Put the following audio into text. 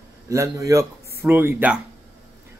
lan New York, Florida.